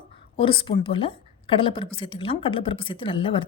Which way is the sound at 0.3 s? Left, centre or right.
Centre.